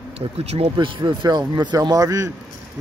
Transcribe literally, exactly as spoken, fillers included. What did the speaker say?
Écoute, tu m'empêches de faire, me faire ma vie.